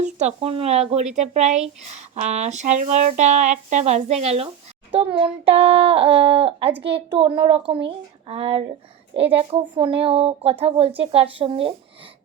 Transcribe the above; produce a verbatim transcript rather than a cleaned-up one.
তখন ঘড়িতে প্রায় সাড়ে বারোটা একটা বাজতে গেল। তো মনটা আজকে একটু অন্যরকমই। আর এই দেখো ফোনেও কথা বলছে কার সঙ্গে।